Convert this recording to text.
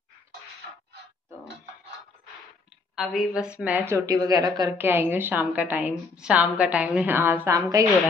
तो अभी बस मैं चोटी वगैरह करके आई हूँ। शाम का टाइम, हाँ शाम का ही हो रहा है।